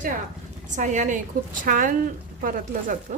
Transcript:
साह्याने खूप छान परतलं जातं.